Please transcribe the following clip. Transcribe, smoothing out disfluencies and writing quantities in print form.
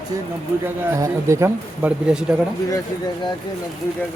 আছে, 90 টাকা আছে। হ্যাঁ, দেখান বাড়ি 82 টাকাটা। 82 টাকা আছে, 90 টাকা।